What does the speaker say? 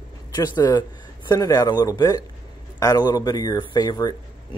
Just to thin it out a little bit, add a little bit of your favorite